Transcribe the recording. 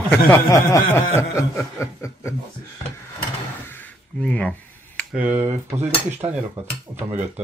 Na. Hozod a kis tányérokat? Ott van mögötted.